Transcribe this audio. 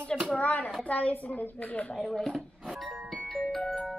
The piranha. It's at least in this video, by the way.